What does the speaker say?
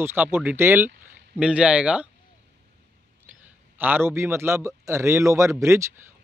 उसका आपको डिटेल मिल जाएगा। ROB मतलब rail over bridge.